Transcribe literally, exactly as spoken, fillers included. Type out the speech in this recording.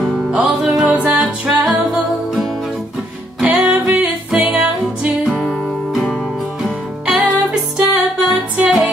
All the roads I've traveled, everything I do, every step I take.